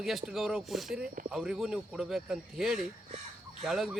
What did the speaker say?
ಎಷ್ಟು ಗೌರವ ಕೊಡ್ತೀರಿ ಅವರಿಗೂ ನೀವು ಕೊಡ್ಬೇಕಂತ ಹೇಳಿ ಕೆಳಗೆ.